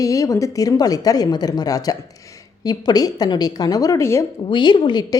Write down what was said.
வந்து திரும்ப அளித்தார் யமதர்மராஜா. இப்படி தன்னுடைய கணவருடைய உயிர் உள்ளிட்ட